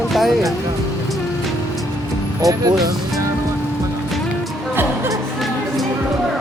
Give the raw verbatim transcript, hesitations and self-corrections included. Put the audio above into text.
Tayo eh. Opus.